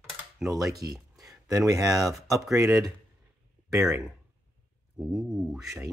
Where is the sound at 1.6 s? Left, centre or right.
Right.